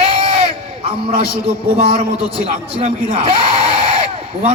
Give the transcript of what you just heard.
আমরা শুধু বোবার মতো ছিলাম, ছিলাম কিনা? বোবার।